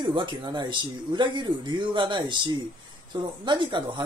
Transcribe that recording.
るわけがないし、裏切る理由がないし、その何かの